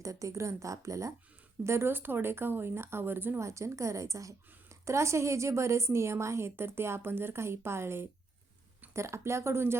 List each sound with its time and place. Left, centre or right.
0.0 s speech: right
1.6 s speech: right
3.4 s a woman's voice: right
6.6 s speech: right
8.9 s a woman's voice: right